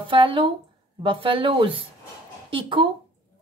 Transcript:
Buffalo, buffaloes. Echo.